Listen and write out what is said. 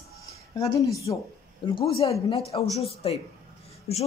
غادي نهزو الكوزه البنات او جوز الطيب. جوز.